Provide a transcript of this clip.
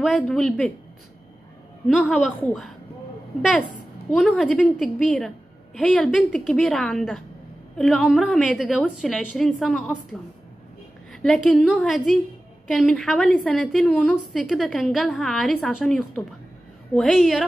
الواد والبت، نهى وأخوها بس. ونهى دي بنت كبيرة، هي البنت الكبيرة عندها اللي عمرها ما يتجاوزش 20 سنة أصلا. لكن نهى دي كان من حوالي 2.5 سنين كده كان جالها عريس عشان يخطبها، وهي.